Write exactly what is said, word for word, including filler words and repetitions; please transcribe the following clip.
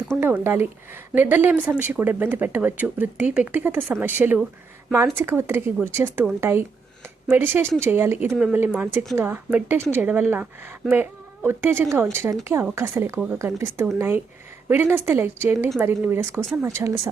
ఉండాలి. నిద్రలేమి సమస్య కూడా ఇబ్బంది పెట్టవచ్చు. వృత్తి, వ్యక్తిగత సమస్యలు మానసిక ఒత్తిడికి గురిచేస్తూ ఉంటాయి. మెడిటేషన్ చేయాలి. ఇది మిమ్మల్ని మానసికంగా మెడిటేషన్ చేయడం వల్ల మే ఉత్తేజంగా ఉంచడానికి అవకాశాలు ఎక్కువగా కనిపిస్తూ ఉన్నాయి. వీడియో నచ్చితే లైక్ చేయండి. మరిన్ని వీడియోస్ కోసం మా ఛానల్.